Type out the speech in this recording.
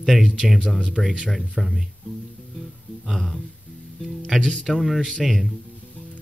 Then he jams on his brakes right in front of me. I just don't understand.